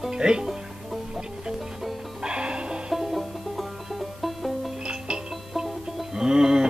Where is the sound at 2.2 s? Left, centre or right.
Right.